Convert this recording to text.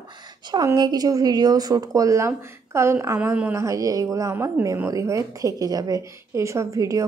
সঙ্গে কিছু video shoot করলাম, কারণ আমার মনে হয় যে এইগুলো আমার মেমোরি হয়ে থেকে যাবে এইসব ভিডিও।